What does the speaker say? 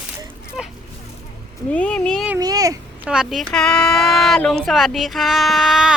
มี สวัสดีค่ะ ลุงสวัสดีค่ะ